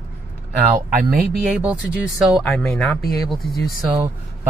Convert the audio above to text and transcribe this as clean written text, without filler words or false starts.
Now, I may be able to do so, I may not be able to do so, but